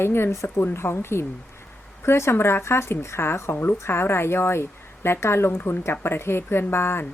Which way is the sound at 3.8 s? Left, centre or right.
Left.